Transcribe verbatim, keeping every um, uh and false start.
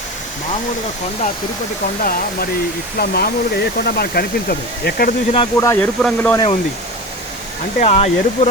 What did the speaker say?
మామూలుగా కొండ, తిరుపతి కొండ మరి ఇట్లా మామూలుగా ఏ కొండ మనకు కనిపించదు. ఎక్కడ చూసినా కూడా ఎరుపు రంగులోనే ఉంది. అంటే ఆ ఎరుపు.